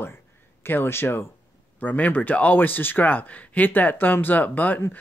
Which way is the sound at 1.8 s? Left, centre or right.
Left.